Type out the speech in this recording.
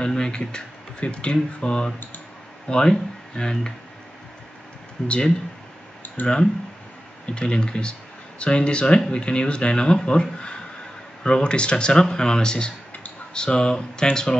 I'll make it 15 for Y and Z, run, it will increase. So in this way we can use Dynamo for robot structural analysis. So thanks for